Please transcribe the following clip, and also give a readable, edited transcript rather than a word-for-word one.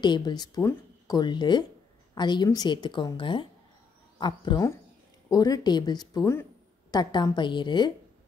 Table spoon கொள்ளு அதையும் சேர்த்துக்கோங்க. அப்புறம் 1 டேபிள் ஸ்பூன் தட்டாம்பயிறு.